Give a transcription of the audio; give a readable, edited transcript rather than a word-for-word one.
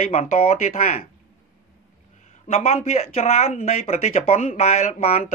បន្តទៀតថា តំបន់ភាគច្រើននៃប្រទេសជប៉ុនដែលបាន។